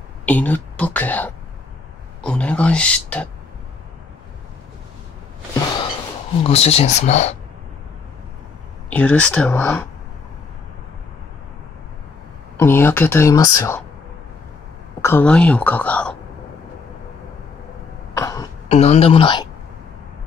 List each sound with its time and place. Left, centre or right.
0.2 s a woman's voice: centre
6.4 s speech: centre
8.9 s a woman's voice: centre
12.5 s speech: centre
15.0 s a woman's voice: centre
18.1 s throat clearing: centre